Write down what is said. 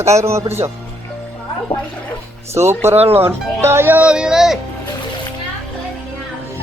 കയറുമ്പോ പിടിച്ചോ. സൂപ്പർ വെള്ളം. അയ്യോ വീണേ.